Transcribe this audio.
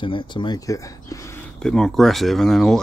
In it to make it a bit more aggressive, and then